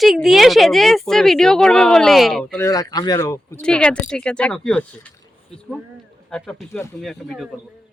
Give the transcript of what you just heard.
দিয়ে সেজে এসছে ভিডিও করবে বলে। তাহলে এবার আমি আরো ঠিক আছে, ঠিক আছে। কেন কি হচ্ছে? পিসকু একটা পিসু আর তুমি একটা ভিডিও করবো।